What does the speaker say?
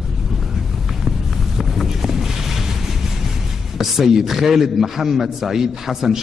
السيد خالد محمد سعيد حسن.